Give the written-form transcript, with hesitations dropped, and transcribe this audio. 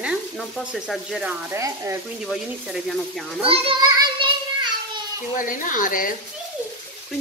Non posso esagerare, quindi voglio iniziare piano piano. Voglio allenare. Ti vuoi allenare? Sì.